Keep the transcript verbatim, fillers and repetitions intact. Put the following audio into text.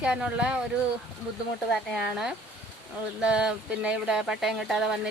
ക്കാനുള്ള ഒരു ബുദ്ധിമുട്ട് തന്നെയാണ്. പിന്നെ ഇവിടെ പട്ടയം കിട്ടാതെ വന്നി.